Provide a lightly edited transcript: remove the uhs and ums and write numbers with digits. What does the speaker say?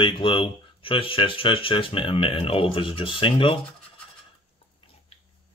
Glue, treasure chest, treasure chest, mitten, mitten. All others are just single.